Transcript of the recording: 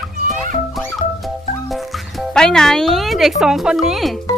ไปไหนเด็กสองคนนี้